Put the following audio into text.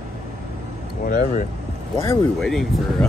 Whatever. Why are we waiting for